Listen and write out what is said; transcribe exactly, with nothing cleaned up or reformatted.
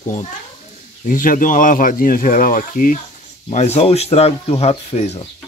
Conta. A gente já deu uma lavadinha geral aqui, mas olha o estrago que o rato fez, ó.